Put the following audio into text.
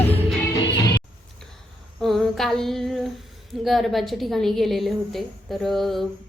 काल गरबाच्या ठिकाणी गेलेले होते तर.